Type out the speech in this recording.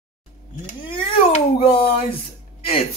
Yo guys, it's